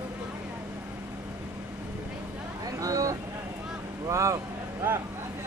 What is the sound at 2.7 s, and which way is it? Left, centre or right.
Vehicle, right.